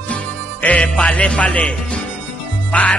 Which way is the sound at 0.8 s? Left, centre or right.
Left.